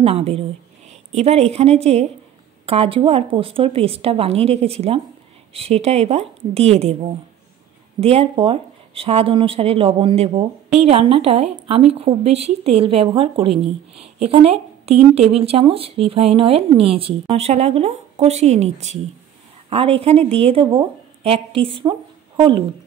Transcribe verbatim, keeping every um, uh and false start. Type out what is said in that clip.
না বেরোয়। এবার এখানে যে কাজু আর পোস্তর পেস্টটা বানিয়ে রেখেছিলাম সেটা এবার দিয়ে দেব। দেওয়ার পর স্বাদ অনুসারে লবণ দেব। এই রান্নাটায় আমি খুব বেশি তেল ব্যবহার করিনি। এখানে তিন টেবিল চামচ রিফাইন অয়েল নিয়েছি। মশলাগুলো কষিয়ে নিচ্ছি। আর এখানে দিয়ে দেব এক টিস্পুন হলুদ।